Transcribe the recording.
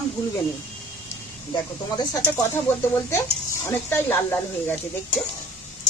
ভুলবে না। দেখো তোমাদের সাথে কথা বলতে বলতে অনেকটাই লাল লাল হয়ে গেছে, দেখছো।